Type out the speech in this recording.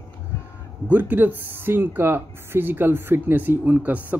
गुरकीरत सिंह का physical fitness ही उनका सब।